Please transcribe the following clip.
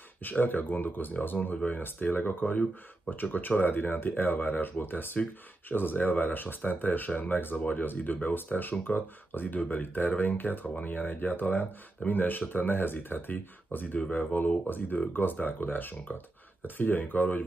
És el kell gondolkozni azon, hogy vajon ezt tényleg akarjuk, vagy csak a család iránti elvárásból tesszük, és ez az elvárás aztán teljesen megzavarja az időbeosztásunkat, az időbeli terveinket, ha van ilyen egyáltalán, de minden esetre nehezítheti az idővel való, az idő gazdálkodásunkat. Tehát figyeljünk arra, hogy